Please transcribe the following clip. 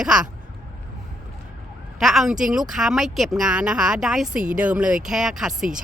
ค่ะ ถ้าเอาจริงๆลูกค้าไม่เก็บงานนะคะ ได้สีเดิมเลยแค่ขัดสี